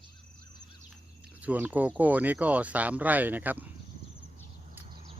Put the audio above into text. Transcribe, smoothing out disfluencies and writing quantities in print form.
ส่วนโกโก้นี้ก็3ไร่นะครับ